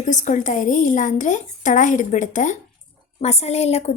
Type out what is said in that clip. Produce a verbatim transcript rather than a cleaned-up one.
ತಿರುಗಿಸ್ಕೊಳ್ತಾ ಇರಿ, ಇಲ್ಲಾಂದರೆ ತಳ ಹಿಡಿದ್ಬಿಡುತ್ತೆ. ಮಸಾಲೆ ಎಲ್ಲ.